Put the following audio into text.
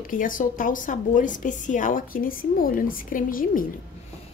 Porque ia soltar o sabor especial aqui nesse molho, nesse creme de milho.